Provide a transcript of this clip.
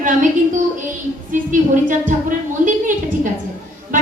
গ্রামে কিন্তু এই শ্রী শ্রী হরিচাঁদ ঠাকুরের মন্দির নেই, এটা ঠিক আছে, বাট।